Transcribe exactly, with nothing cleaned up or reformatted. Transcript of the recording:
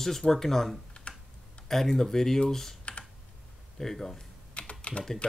Just working on adding the videos. There you go. And I think that.